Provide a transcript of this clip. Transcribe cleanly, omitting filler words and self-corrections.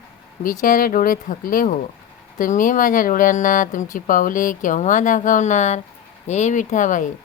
बिचारे डोळे थकले हो. तुम्ही माझ्या डोळ्यांना तुमची पावले केव्हा दाखवणार? हे विठाबाई.